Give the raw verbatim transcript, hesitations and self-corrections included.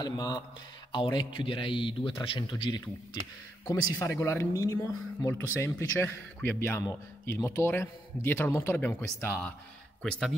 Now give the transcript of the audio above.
Ma a orecchio direi duecento trecento giri tutti. Come si fa a regolare il minimo? Molto semplice, qui abbiamo il motore, dietro al motore abbiamo questa, questa.